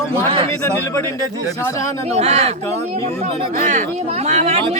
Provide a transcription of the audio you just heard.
మాట మీద నిలబడి ఉండేది షాజహాన్ అన్న ఒకడే అక్క. మీ ఊర్లోనే కాదు. మా.